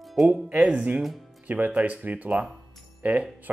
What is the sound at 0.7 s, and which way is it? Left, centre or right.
Speech, right.